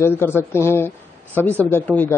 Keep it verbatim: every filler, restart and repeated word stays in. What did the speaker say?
कर सकते हैं। सभी सब्जेक्टों की।